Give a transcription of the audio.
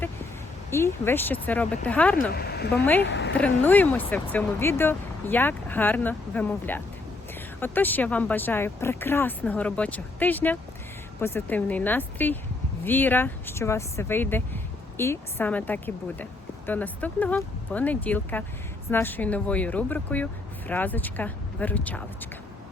І ви ще це робите гарно, бо ми тренуємося в цьому відео, як гарно вимовляти. Отож, я вам бажаю прекрасного робочого тижня, позитивний настрій, віра, що у вас все вийде, і саме так і буде. До наступного понеділка з нашою новою рубрикою «Фразочка-виручалочка».